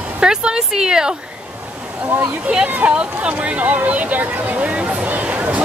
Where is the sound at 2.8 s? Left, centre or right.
Right.